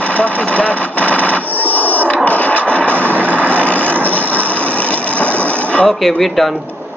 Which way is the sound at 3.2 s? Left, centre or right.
Right.